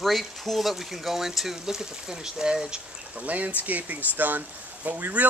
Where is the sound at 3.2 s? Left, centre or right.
Right.